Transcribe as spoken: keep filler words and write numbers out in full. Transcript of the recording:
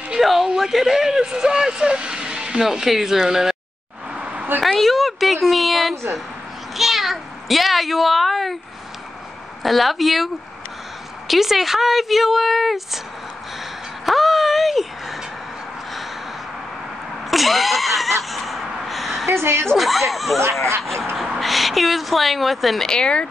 No, look at it. This is awesome. No, Katie's ruining it. Look, Are you a big look, man? Yeah. Yeah, you are. I love you. Do you say hi, viewers? Hi. His hands were He was playing with an air